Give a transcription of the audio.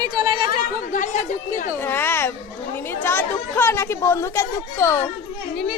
চলে গেছে, খুব দুঃখে দুঃখিত। হ্যাঁ, মিমির যাওয়ার দুঃখ নাকি বন্ধুকের দুঃখ? মিমি।